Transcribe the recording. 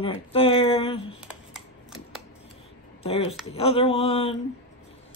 Right there. There's the other one.